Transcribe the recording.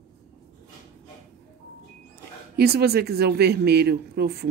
E se você quiser um vermelho profundo,